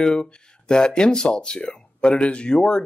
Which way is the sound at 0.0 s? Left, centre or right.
Centre.